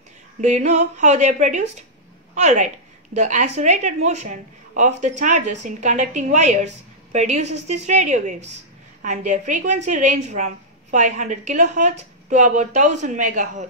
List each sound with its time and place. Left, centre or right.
0.4 s a woman's voice: right